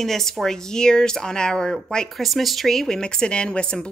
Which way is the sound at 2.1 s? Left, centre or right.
Centre.